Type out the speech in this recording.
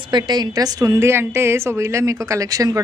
పెట్టే ఇంట్రెస్ట్ ఉంది అంటే సో వీళ్ళే మీకు కలెక్షన్ కూడా.